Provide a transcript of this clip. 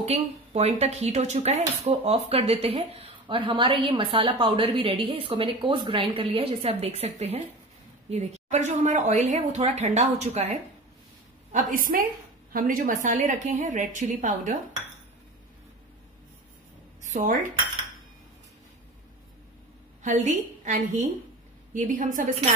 Smoking point तक heat हो चुका है, इसको ऑफ कर देते हैं। और हमारा ये मसाला पाउडर भी रेडी है। इसको मैंने कोर्स ग्राइंड कर लिया है, जैसे आप देख सकते हैं। ये देखिए, पर जो हमारा ऑयल है वो थोड़ा ठंडा हो चुका है। अब इसमें हमने जो मसाले रखे हैं, red chilli powder, salt, हल्दी एंड हींग, ये भी हम सब इसमें।